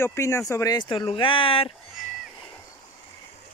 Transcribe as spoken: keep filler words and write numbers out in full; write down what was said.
¿Qué opinan sobre este lugar?